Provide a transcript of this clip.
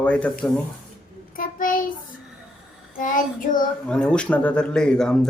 वैतागतो मी. आणि उष्णता तर लई घाम.